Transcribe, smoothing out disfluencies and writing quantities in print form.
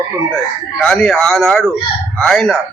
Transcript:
ఉంటాయి. కానీ ఆనాడు ఆయన